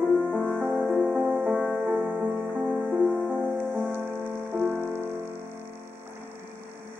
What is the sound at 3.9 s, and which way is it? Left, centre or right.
Music, right.